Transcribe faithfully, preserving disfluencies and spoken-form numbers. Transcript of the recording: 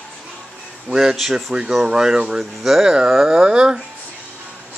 Which, if we go right over there,